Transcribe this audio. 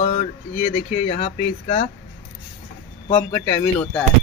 और ये देखिए यहाँ पे इसका पंप का टाइमिंग होता है।